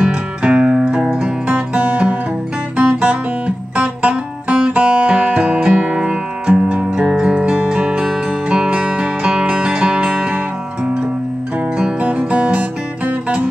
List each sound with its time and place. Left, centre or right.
0.0 s music: right
1.5 s music: right
12.0 s music: right